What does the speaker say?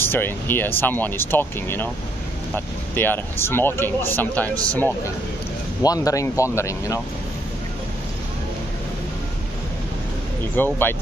In here, someone is talking, you know, but they are smoking, sometimes smoking, wandering, wandering, you know. You go by.